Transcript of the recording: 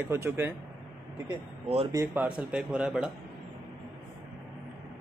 हो चुके हैं, ठीक है। और भी एक पार्सल पैक हो रहा है बड़ा।